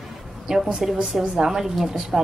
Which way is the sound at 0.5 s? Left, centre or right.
Centre.